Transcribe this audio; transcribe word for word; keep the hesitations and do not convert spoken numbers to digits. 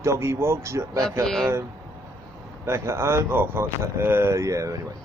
Doggy Wogs back at Love you. home. Back at home. Oh, I can't say. Uh, yeah, anyway.